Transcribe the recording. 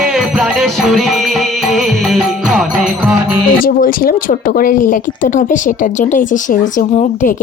প্রাণেশ্বরী ক্ষণে ক্ষণে। এই যে বলছিলাম ছোট্ট করে লীলা কীর্তন হবে, সেটার জন্য এই যে সেজেছে মুখ ঢেকে।